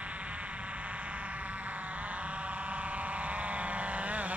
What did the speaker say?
(no speech)